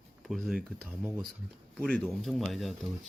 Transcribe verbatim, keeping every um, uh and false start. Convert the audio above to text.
벌써 이거 다 먹었습니다. 뿌리도 엄청 많이 자랐다, 그치?